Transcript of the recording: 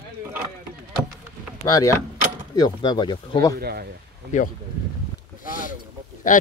Várjál. Jó, be vagyok. Hova? Jó.